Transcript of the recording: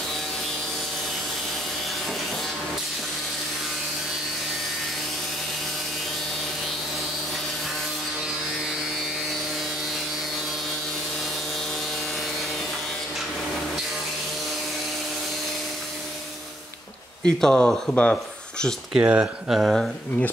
I to chyba wszystkie.